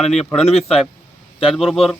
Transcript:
माननीय फडणवीस साहेब, त्याचबरोबर.